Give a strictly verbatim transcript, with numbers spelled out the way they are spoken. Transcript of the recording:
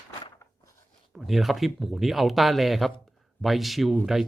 อันนี้นะครับที่หมูนี้ ultra rare ครับไบชิลได